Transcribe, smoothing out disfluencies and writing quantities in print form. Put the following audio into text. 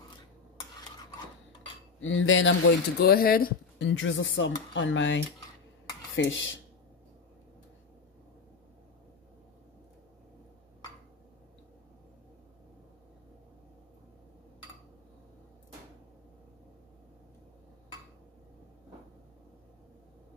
And then I'm going to go ahead and drizzle some on my fish.